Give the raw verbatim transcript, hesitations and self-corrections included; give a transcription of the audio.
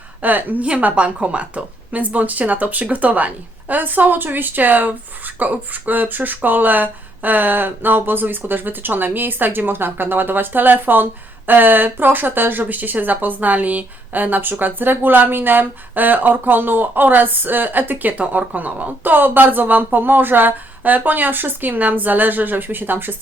E, Nie ma bankomatu, więc bądźcie na to przygotowani. E, Są oczywiście w szko- w szko- przy szkole, e, na obozowisku też wytyczone miejsca, gdzie można na przykład naładować telefon. E, Proszę też, żebyście się zapoznali e, na przykład z regulaminem e, Orkonu oraz e, etykietą orkonową. To bardzo Wam pomoże, e, ponieważ wszystkim nam zależy, żebyśmy się tam wszyscy